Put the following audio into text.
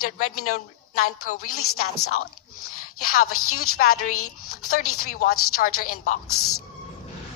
The Redmi Note 9 Pro really stands out. You have a huge battery, 33 watts charger in box.